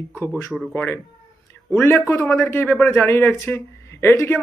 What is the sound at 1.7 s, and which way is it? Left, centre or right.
A man's voice, left.